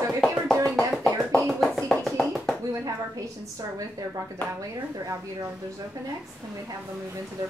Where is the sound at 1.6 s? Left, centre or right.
Centre.